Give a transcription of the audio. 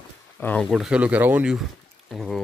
ګوډخېلو کې روان یو.